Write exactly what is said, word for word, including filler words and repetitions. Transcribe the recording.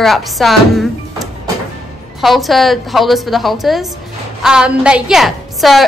Up some halter holders for the halters. Um, but yeah, so.